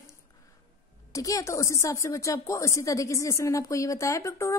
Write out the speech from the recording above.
ठीक है, तो उस हिसाब से बच्चा आपको उसी तरीके से जैसे मैंने आपको ये बताया पिक्टोग्राम।